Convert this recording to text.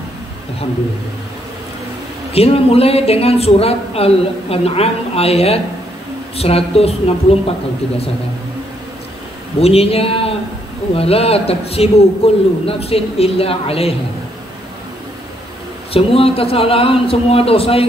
Alhamdulillah. Kita mulai dengan surat Al-An'am ayat 164 kalau tidak salah. Bunyinya wala taksibu kullu nafsin illa 'alaiha. Semua kesalahan, semua dosa yang